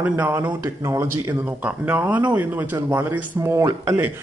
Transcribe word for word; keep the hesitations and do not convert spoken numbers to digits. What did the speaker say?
Nano technology എന്ന് നോക്കാം. Nano എന്ന് വെച്ചാൽ വളരെ സ്മോൾ അല്ലെ?